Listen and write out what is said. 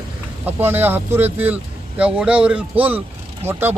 आपण या हत्तूर येथील या ओढ्यावरील पूल मोठा.